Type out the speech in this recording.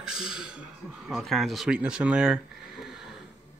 All kinds of sweetness in there.